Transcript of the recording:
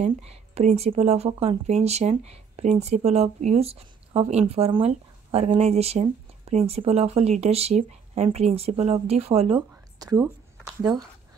Principle of a confession, principle of use of informal organization, principle of a leadership and principle of the follow through. The.